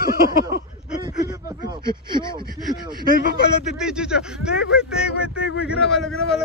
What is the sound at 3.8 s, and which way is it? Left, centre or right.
Speech, centre.